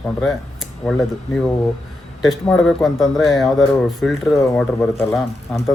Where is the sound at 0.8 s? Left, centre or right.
Centre.